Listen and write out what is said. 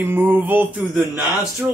Removal through the nostril.